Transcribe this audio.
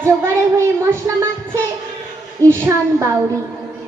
জোগাড়ে হয়ে মশলা মাখছে ঈশান বাউরি।